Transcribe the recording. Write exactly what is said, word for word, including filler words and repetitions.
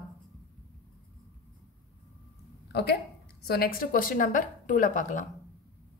Okay, so next question number டூவில் பார்க்கலாம்.